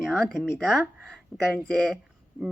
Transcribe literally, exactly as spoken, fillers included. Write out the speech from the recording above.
됩니다. 그러니까 이제.